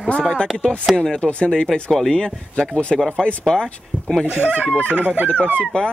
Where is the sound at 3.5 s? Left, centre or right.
Centre.